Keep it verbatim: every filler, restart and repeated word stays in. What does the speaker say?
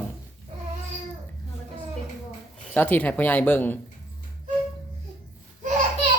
สาธิตให้พ่อใหญ่เบิ่ง